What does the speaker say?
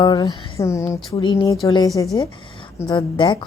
ছুরি নিয়ে চলে এসেছে। তো দেখো।